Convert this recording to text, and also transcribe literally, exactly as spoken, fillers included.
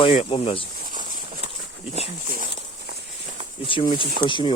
Banyo yapmam lazım. İç. İçim içim kaşınıyor.